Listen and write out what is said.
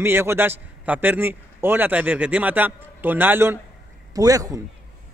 Μη έχοντας θα παίρνει όλα τα ευεργετήματα των άλλων που έχουν.